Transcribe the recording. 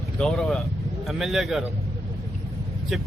గౌరవ ఎమ్మెల్యే గారు.